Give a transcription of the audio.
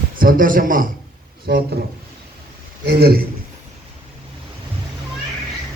సంతోషమ్మా, స్తోత్రం. ఏం జరిగింది?